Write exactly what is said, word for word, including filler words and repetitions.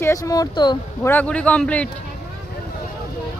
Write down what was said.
শেষ মুহূর্ত, ঘোরাঘুরি কমপ্লিট।